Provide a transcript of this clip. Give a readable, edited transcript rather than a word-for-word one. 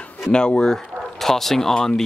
Now we're tossing on the